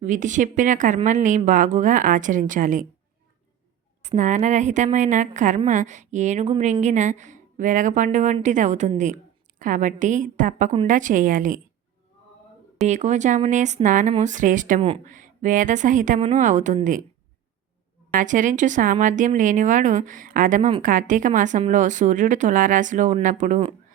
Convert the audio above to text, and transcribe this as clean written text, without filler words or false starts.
విధి చెప్పిన కర్మల్ని బాగుగా ఆచరించాలి. స్నానరహితమైన కర్మ ఏనుగు మృంగిన వెలగపండు వంటిది అవుతుంది. కాబట్టి తప్పకుండా చేయాలి. వేకువజామునే స్నానము శ్రేష్టము, వేద సహితమును అవుతుంది. ఆచరించు సామర్థ్యం లేనివాడు అధమం కార్తీక మాసంలో సూర్యుడు తులారాశిలో ఉన్నప్పుడు.